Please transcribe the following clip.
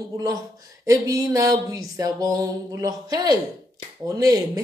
Ngwụlọ ebe ị na-agwụ isi agwọ ngwụlọ. Hei, ọ na-eme.